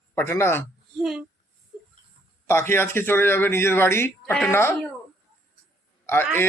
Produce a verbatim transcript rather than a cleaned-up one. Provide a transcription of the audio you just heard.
পাটনা। পাখি আজকে চলে যাবে নিজের বাড়ি পাটনা। আর।